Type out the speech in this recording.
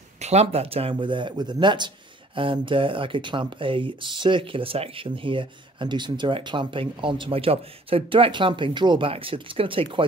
Clamp that down with a nut, and I could clamp a circular section here and do some direct clamping onto my job. So direct clamping drawbacks, it's going to take quite